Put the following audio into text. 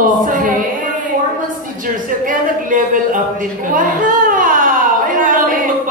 Sa performance ni Jercel. Kaya nag-level up din kami. Wow! Ayaw namin.